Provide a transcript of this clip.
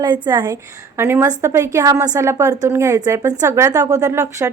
घालायचं आहे आणि मस्तपैकी हा मसाला परतून घ्यायचा आहे. पण सगळ्यात अगोदर लक्षात